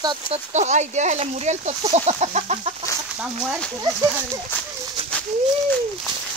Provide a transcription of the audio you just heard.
Ay, Dios, se le murió el totó. Está muerto, madre. Sí.